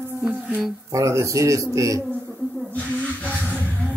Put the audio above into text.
Para decir.